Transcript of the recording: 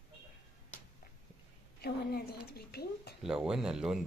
لونا ديت بال pink. لونا اللون.